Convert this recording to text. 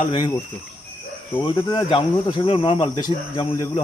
ভেঙে পড়তো। তো ওইটাতে যা জামরুল হতো সেগুলো নর্মাল দেশি জামরুল যেগুলো।